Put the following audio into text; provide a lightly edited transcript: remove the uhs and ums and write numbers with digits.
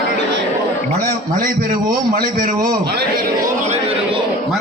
மழை பெறுவோம், மழை பெறுவோம்.